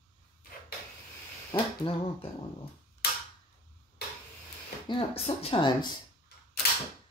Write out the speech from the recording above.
Oh, no, that one will. You know, sometimes.